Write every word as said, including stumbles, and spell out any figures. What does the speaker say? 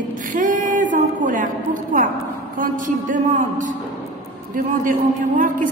Très en colère. Pourquoi? Quand il demande, demandait au miroir, qu'est-ce